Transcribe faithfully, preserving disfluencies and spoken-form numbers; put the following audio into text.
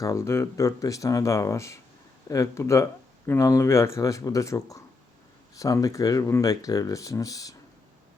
Kaldı. dört beş tane daha var. Evet, bu da Yunanlı bir arkadaş. Bu da çok sandık verir. Bunu da ekleyebilirsiniz.